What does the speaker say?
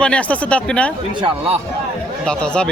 মানে আস্তে আস্তে দাঁতবি না? ইনশাআল্লাহ। দাঁতা যাবে।